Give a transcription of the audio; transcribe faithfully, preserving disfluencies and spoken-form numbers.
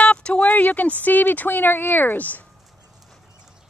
Enough to where you can see between her ears.